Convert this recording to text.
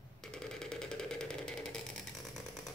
(no speech)